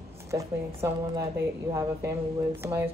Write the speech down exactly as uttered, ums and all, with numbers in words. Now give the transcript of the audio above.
It's definitely someone that they you have a family with. Somebody's